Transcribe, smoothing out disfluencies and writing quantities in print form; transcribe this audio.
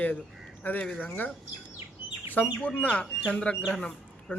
లేదు. అదేవిధంగా సంపూర్ణ చంద్రగ్రహణం.